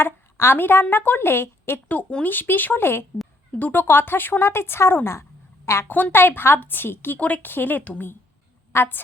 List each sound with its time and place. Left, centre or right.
0.0 s a woman's voice: left
1.9 s speech: left
5.9 s speech: left
7.2 s speech: left
8.7 s a woman's voice: left